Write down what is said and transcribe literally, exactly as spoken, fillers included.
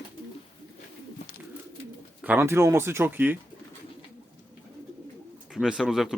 Karantina olması çok iyi. Kümesten uzak.